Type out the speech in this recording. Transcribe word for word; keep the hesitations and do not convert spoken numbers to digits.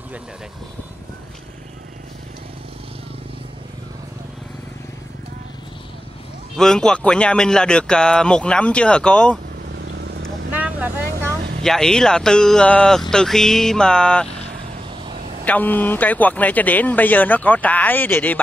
Doanh ở đây. Vườn quật của nhà mình là được uh, một năm chưa hả cô? Một năm là đang con. Dạ ý là từ uh, từ khi mà trồng cây quật này cho đến bây giờ nó có trái để để.